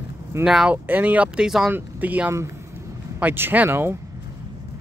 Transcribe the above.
Now, any updates on the my channel?